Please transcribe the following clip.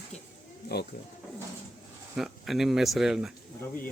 Okay. ನಿಮ್ಮ ಹೆಸರು ಹೇಳಣ್ಣ. ರವಿ.